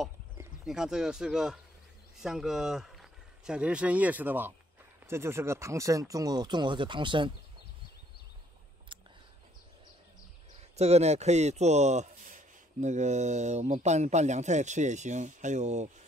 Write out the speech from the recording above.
你看这个是个像人参叶似的吧？这就是个唐参，中国话叫唐参。这个呢可以做那个我们拌凉菜吃也行，还有。